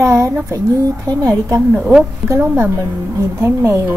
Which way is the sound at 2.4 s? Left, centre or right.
Right.